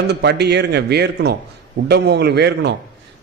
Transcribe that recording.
வந்து படி ஏறுங்க, வேர்க்கணும், உடம்பு உங்களுக்கு வேர்க்கணும்.